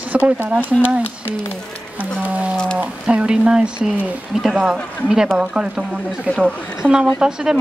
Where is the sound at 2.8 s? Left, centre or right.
Right.